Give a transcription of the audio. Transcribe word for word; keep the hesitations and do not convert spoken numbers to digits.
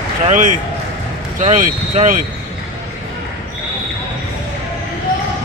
Charlie, Charlie, Charlie.